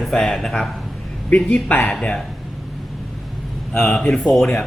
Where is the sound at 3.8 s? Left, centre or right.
Centre.